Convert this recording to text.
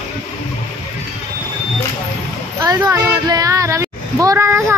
अरे तो आगे मतलब यार अभी बोराना।